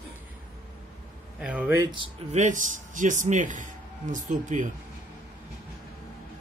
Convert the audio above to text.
Evo, već je smijeh nastupio.